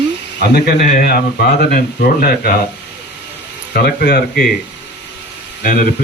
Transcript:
అందుకనే ఆమె బాధ నేను చూడలేక కలెక్టర్ గారికి నేను.